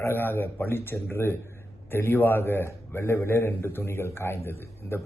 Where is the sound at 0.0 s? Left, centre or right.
Left.